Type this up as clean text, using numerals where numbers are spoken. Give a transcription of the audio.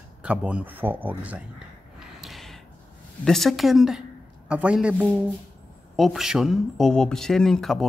carbon 4 oxide. The second available option of obtaining carbon